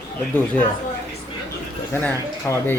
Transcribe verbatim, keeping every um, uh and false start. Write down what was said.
બધું છે. તો છે ને ખાવા બે.